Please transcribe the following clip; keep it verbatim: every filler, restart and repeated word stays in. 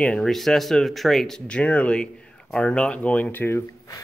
Again, recessive traits generally are not going to